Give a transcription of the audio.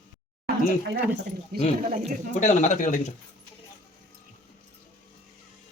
ಕೊಟ್ಟೆ ನಾನು ಮಾತಾಡ್ತೀನಿ 5 ನಿಮಿಷ.